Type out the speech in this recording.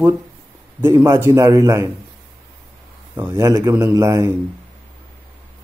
Put the imaginary line. Oh, yan, lagyan mo ng line.